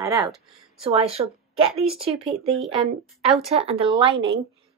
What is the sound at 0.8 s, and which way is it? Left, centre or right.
A woman's voice, centre.